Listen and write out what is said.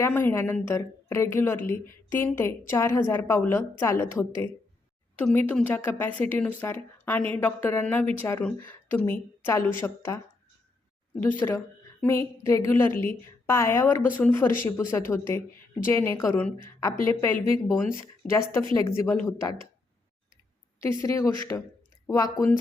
महिन्यानंतर रेग्युलरली 3,000 ते 4,000 पावलं चालत होते. तुम्ही तुमच्या कपॅसिटीनुसार आणि डॉक्टरांना विचारून तुम्ही चालू शकता. दुसरं, मी रेग्युलरली पायावर बसून फरशी पुसत होते, जेणेकरून आपले पेल्विक बोन्स जास्त फ्लेक्झिबल होतात. तिसरी गोष्ट, वाकून.